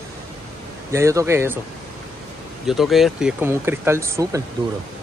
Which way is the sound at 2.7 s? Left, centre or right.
Centre.